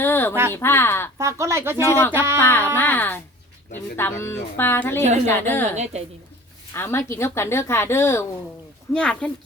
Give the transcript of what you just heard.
อวันนี้ผ้า ฝากกดไลค์กดแชร์ น้อง ด้วยจ้า กับป้ามากินตำปลาทะเลเด้อจ้าเด้อ ใจดี มากินกับกันเด้อค่ะเด้อโอ้ ญาติกัน